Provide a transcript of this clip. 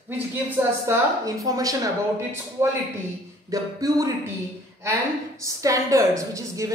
which gives us the information about its quality, the purity and standards which is given.